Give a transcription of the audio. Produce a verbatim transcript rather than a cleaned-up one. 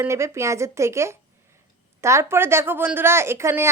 নেবে পেঁয়াজের থেকে। তারপরে দেখো বন্ধুরা, এখানে।